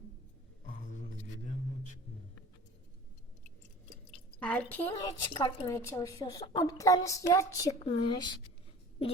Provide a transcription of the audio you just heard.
Ağzına geliyor ama çıkmıyor. Erkeği niye çıkartmaya çalışıyorsun? O bir tane siyah çıkmış.